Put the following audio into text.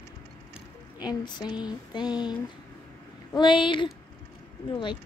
And same thing. Leg, like.